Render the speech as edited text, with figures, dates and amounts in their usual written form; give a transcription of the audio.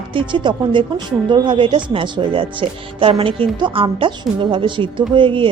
দিচ্ছি তখন দেখুন সুন্দরভাবে এটা স্ম্যাশ হয়ে যাচ্ছে, তার মানে কিন্তু আমটা সুন্দরভাবে সিদ্ধ হয়ে গিয়ে।